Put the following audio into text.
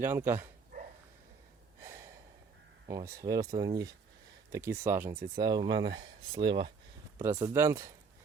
Ділянка. Ось, виросли на ній такі саджанці. Це у мене слива Президент.